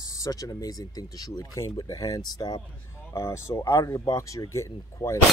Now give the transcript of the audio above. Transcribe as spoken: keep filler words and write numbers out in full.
Such an amazing thing to shoot. It came with the hand stop. Uh, so out of the box, you're getting quite a